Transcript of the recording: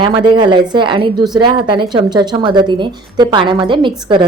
पाण्यामध्ये घालायचे आणि दुसऱ्या हाताने चमच्याच्या मदतीने ते पाण्यामध्ये मिक्स करत.